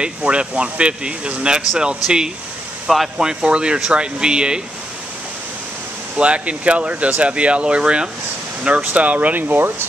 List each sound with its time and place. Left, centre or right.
0.0 s speech: right
6.1 s speech: right